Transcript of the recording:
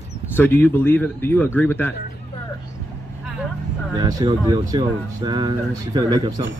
So do you believe it? Do you agree with that? Nah, she don't deal. She don't. Nah, she finna make up something.